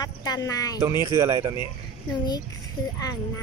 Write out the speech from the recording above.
ตาใน ตรงนี้คืออะไรตรงนี้ ตรงนี้คืออ่างน้ำ